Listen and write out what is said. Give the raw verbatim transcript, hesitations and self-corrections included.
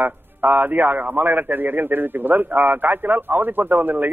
அதிக மாநகராட்சி அதிகாரிகள் தெரிவிக்கின்றனர். காய்ச்சலால் அவதிப்பட்டு வந்த நிலையில்.